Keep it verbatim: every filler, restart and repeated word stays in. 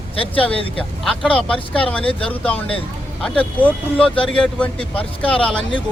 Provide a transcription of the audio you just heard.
చర్చా వేదిక. అక్కడ పరిష్కారం అనేది జరుగుతూ ఉండేది. అంటే కోర్టుల్లో జరిగేటువంటి పరిష్కారాలన్నీ.